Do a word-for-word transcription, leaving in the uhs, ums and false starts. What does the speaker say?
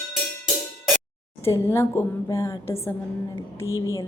ಇಷ್ಟೆಲ್ಲ ಗೊಂಬೆ ಆಟ ಸಾಮಾನು, ಟಿ ವಿ ಎಲ್ಲ.